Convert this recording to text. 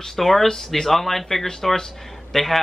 Stores, these online figure stores, they